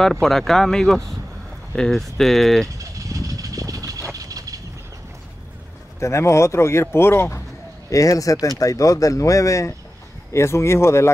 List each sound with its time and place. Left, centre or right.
0.0 s speech: centre
2.8 s a sound: right
5.9 s speech: left
7.9 s speech: left